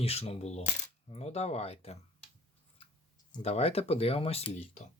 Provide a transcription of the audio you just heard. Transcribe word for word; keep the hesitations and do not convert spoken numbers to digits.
Смішно було. Ну, давайте. Давайте подивимось літо.